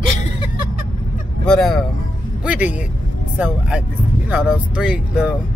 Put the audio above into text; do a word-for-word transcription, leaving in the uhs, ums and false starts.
But um, we did. So I, you know, those three little.